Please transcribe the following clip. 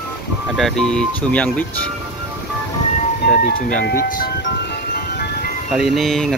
Ada di Jumiang Beach. Ada di Jumiang Beach. Kali ini.